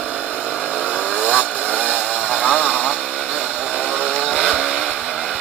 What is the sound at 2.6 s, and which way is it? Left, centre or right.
Chainsaw, right.